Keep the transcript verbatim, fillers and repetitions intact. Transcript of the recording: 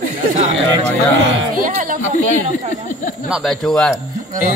Qué barbaridad. Sí, ya se lo comieron, cabrón. No, ve, chugar.